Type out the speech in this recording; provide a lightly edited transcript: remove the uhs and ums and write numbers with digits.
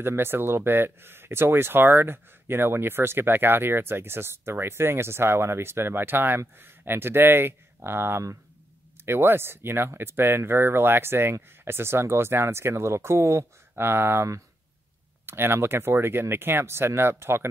To miss it a little bit. It's always hard, you know, when you first get back out here, it's like, is this the right thing? Is this how I want to be spending my time? And today, it was, you know, it's been very relaxing. As the sun goes down, it's getting a little cool. And I'm looking forward to getting to camp, setting up, talking.